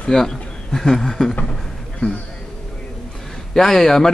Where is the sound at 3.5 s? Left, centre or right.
Centre.